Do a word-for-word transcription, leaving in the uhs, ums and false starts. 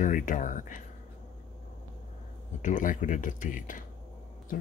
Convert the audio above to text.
Very dark. We'll do it like we did the feet.